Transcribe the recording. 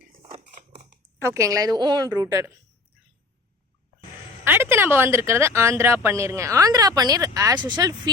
ஓகேங்களா? இது own rooted. அடுத்து நம்ம வந்திருக்கிறது ஆந்திரா பன்னீருங்க. ஆந்திரா பன்னீர் ஆஸ் யூஷுவல்.